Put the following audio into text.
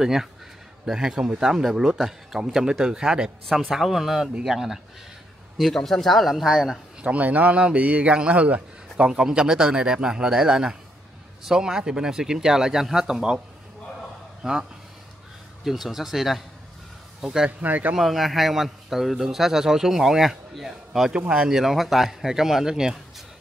Rồi nha. Đời 2018 đời Plus rồi, cộng 104 khá đẹp, 66 nó bị găng rồi nè. Như cộng 66 là anh thay rồi nè, cộng này nó bị găng nó hư rồi. Còn cộng 104 này đẹp nè, là để lại nè. Số má thì bên em sẽ kiểm tra lại cho anh hết toàn bộ. Đó. Chân sườn sexy đây. Ok, nay cảm ơn hai ông anh từ đường xá xa xôi xuống mộ nha. Rồi chúc hai anh về làm phát tài. Cảm ơn anh rất nhiều.